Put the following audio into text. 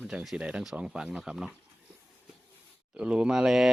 มันจังสิได้ทั้งสองฝั่งเนาะครับเนาะ ตัวรูมาแล้